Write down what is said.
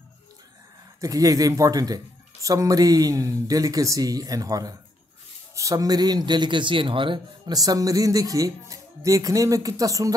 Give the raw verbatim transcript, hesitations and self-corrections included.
देखिए ये इंपॉर्टेंट है, submarine delicacy and horror. Submarine delicacy and horror, मतलब सबमरीन देखिए देखने में कितना सुंदर।